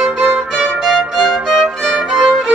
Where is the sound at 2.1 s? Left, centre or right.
Centre.